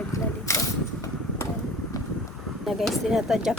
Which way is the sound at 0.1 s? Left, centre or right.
Left.